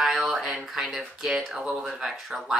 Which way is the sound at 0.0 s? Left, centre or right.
Centre.